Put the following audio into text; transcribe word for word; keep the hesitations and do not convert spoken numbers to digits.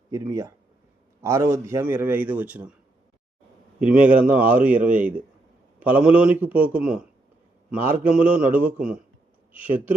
ఇర్మియా ఆరో అధ్యాయం ఇరవై ఐదు వచనం. ఇర్మియా గ్రంథం ఆరు ఇరవై ఐదు. పొలములోనికి పోకుము, మార్గములో నడువకుము, శత్రు.